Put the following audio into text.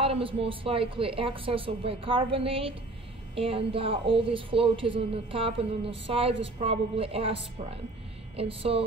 Bottom is most likely excess of bicarbonate, and all these floaties on the top and on the sides is probably aspirin. And so